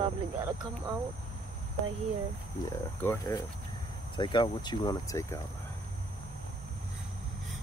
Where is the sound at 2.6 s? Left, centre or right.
Centre.